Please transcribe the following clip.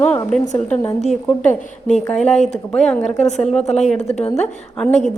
அப்படின்னு சொல்லிட்டு நந்தியை கூப்பிட்டு, நீ கைலாயத்துக்கு போய் அங்கே இருக்கிற செல்வத்தெல்லாம் எடுத்துகிட்டு வந்து அன்னைக்கு.